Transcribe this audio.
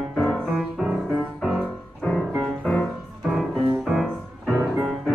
(no speech)